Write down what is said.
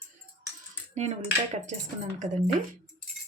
నేను ఉల్లిపాయ కట్ చేసుకున్నాను కదండి.